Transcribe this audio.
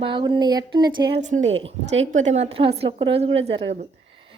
బాగున్న ఎట్టున్నా చేయాల్సిందే, చేయకపోతే మాత్రం అసలు ఒక్కరోజు కూడా జరగదు.